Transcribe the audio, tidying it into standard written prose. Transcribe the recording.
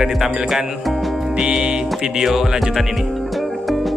Ditampilkan di video lanjutan ini.